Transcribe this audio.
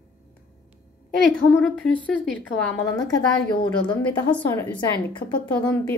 Evet, hamuru pürüzsüz bir kıvam alana kadar yoğuralım ve daha sonra üzerini kapatalım. Bir